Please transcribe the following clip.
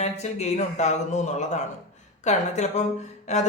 Financial gain ഉണ്ടാകുന്നു എന്നുള്ളതാണ്. കാരണം ചിലപ്പം അത്.